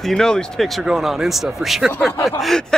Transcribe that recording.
You know these pics are going on Insta for sure.